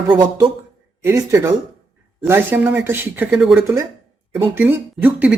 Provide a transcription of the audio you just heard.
প্রবর্তক Aristotle Lyceum নামে একটা শিক্ষাকেন্দ্র গড়ে তোলে এবং তিনি যুক্তিবিদ্যা।